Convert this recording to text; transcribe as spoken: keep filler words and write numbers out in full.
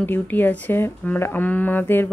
Duty আছে। আমরা আমাদের।